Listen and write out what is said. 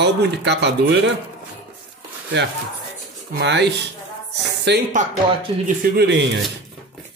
Álbum de capa dura, certo? Mais 100 pacotes de figurinhas.